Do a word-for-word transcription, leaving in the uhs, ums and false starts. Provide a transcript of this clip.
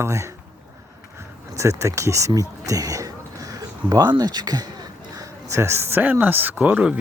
Це такі сміттєві баночки. Це сцена скоро.